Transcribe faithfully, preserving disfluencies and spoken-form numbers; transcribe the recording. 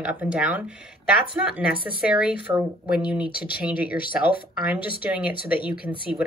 Up and down. That's not necessary for when you need to change it yourself. I'm just doing it so that you can see what